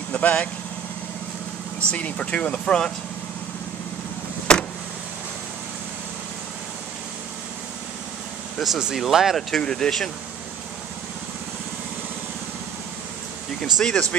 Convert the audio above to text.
In the back, and seating for two in the front. This is the Latitude edition. You can see this